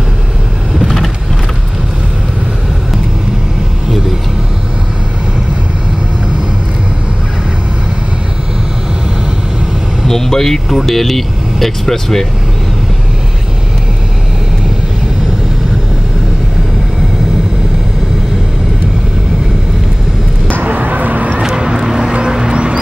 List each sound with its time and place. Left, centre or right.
0.7 s vehicle: centre
10.0 s vehicle: centre
10.8 s speech: centre
20.6 s a sound: right
21.4 s music: centre